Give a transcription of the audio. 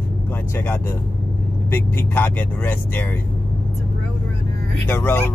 Go and check out the big peacock at the rest area. It's a roadrunner. The road.